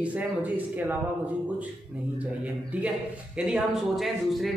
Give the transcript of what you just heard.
है, मुझे इसके अलावा मुझे कुछ नहीं चाहिए, ठीक है। यदि हम सोचें दूसरे।